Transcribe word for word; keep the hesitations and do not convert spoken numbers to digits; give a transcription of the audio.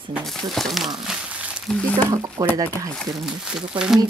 ね。ちょっとまあ、一箱これだけ入ってるんですけど、これ。